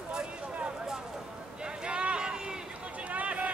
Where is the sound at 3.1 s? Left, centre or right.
Right.